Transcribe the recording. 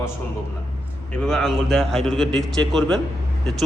সম্ভব না। এভাবে আঙ্গুল দিয়ে হাইড্রোলিকের ডিস্ক চেক করবেন যে।